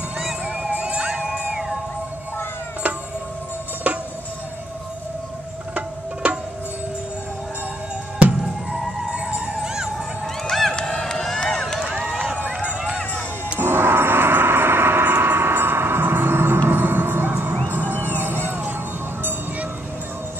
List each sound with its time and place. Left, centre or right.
0.5 s music: right
3.9 s music: right
6.2 s music: right
8.4 s music: centre
9.1 s a sound: right
9.6 s a sound: centre
10.5 s run: centre
11.0 s a sound: centre
12.1 s run: centre
13.6 s music: right